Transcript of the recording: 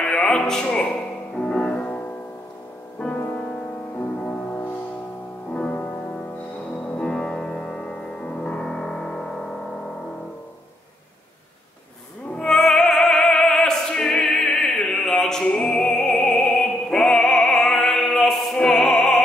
Pagliaccio. Vesti la giubba e la.